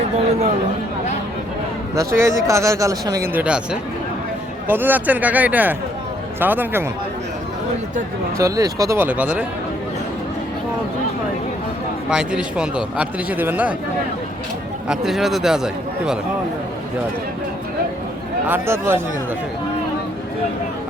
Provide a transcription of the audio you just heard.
দর্শক, এই যে কাকার কালেকশনে কিন্তু এটা আছে। কত যাচ্ছেন কাকা এটা? চাওয়া দাম কেমন? 40। কত বলে বাজারে? 35 পর্যন্ত। 38-এ দেবেন না? 38-এ তো দেওয়া যায়, কি বলেন? দেওয়া যায়। 8 দাঁত বয়সের কিন্তু দর্শক।